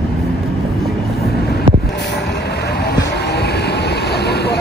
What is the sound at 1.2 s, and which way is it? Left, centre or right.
Vehicle, left.